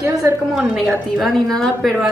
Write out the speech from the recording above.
Quiero ser como negativa ni nada, pero